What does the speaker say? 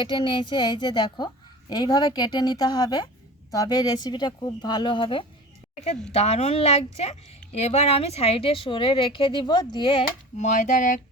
কেটে নিয়েছি, এই যে দেখো, এইভাবে কেটে নিতে হবে, তবে রেসিপিটা খুব ভালো হবে। দারুণ লাগছে। এবার আমি সাইডে সরে রেখে দিব, দিয়ে ময়দার এক।